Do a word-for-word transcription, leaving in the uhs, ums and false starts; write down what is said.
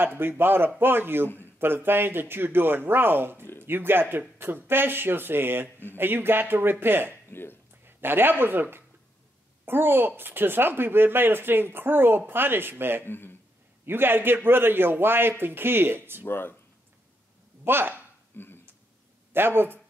To be brought upon you Mm-hmm. for the things that you're doing wrong. Yeah. You've got to confess your sin, and Mm-hmm. you've got to repent. Yeah. Now, that was a cruel, to some people, it made it seem cruel punishment. Mm-hmm. You got to get rid of your wife and kids. Right. But Mm-hmm. that was